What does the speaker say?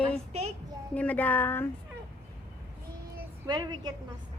Mastic? Ni Madam. Where we get mastic?